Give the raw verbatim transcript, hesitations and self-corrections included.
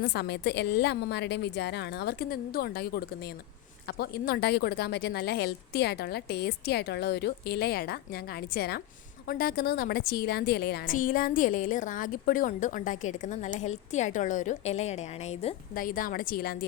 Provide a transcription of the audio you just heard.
സമയത്ത് എല്ലാ അമ്മമാരുടെയും വിചാരമാണ് അവർക്കിന്ന് എന്തും ഉണ്ടാക്കി കൊടുക്കുന്നതെന്ന്. അപ്പോൾ ഇന്നുണ്ടാക്കി കൊടുക്കാൻ പറ്റിയ നല്ല ഹെൽത്തി ആയിട്ടുള്ള ടേസ്റ്റി ആയിട്ടുള്ള ഒരു ഇലയട ഞാൻ കാണിച്ചു തരാം. ഉണ്ടാക്കുന്നത് നമ്മുടെ ചീലാന്തി ഇലയിലാണ്. ചീലാന്തി ഇലയിൽ റാഗിപ്പൊടി കൊണ്ട് ഉണ്ടാക്കിയെടുക്കുന്ന നല്ല ഹെൽത്തി ആയിട്ടുള്ള ഒരു ഇലയടയാണ് ഇത്. ദാ ഇതാ നമ്മുടെ ചീലാന്തി.